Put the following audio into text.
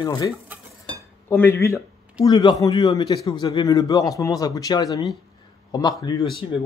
Mélanger. On met l'huile ou le beurre fondu, hein, mettez ce que vous avez, mais le beurre en ce moment ça coûte cher les amis. Remarque l'huile aussi, mais bon.